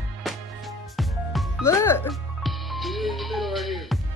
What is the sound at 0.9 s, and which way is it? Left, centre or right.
Music, centre.